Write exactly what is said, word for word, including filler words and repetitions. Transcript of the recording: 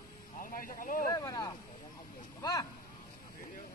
ভাল মাৰিছে কালো। বাবা।